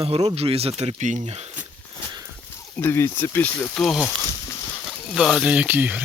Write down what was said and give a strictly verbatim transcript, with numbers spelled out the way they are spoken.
Нагороджує за терпіння. Дивіться, після того далі який гриб.